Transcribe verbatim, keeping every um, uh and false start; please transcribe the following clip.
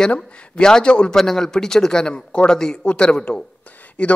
വ്യാജ ഉൽപ്പന്നങ്ങൾ പിടിച്ചെടുക്കാനും കോടതി ഉത്തരവിട്ടു.